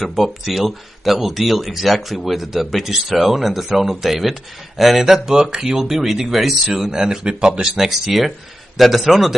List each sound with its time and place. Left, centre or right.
0.0 s speech: centre; by 5.8 s right
5.8 s speech: centre
7.3 s speech: right
7.6 s speech: centre